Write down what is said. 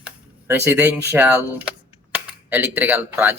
Residential electrical project.